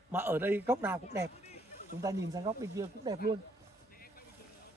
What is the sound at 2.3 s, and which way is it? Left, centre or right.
Speech, centre.